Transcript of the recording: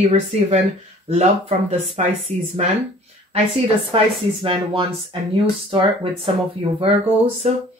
Receiving love from the Pisces man. I see the Pisces man wants a new start with some of you Virgos.